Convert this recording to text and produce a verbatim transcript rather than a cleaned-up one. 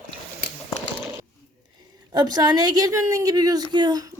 Hapishaneye geri döndün gibi gözüküyor.